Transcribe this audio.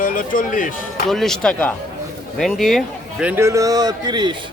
হলো 40। 40 টাকা। ভেন্ডি? ভেন্ডি হলো 30।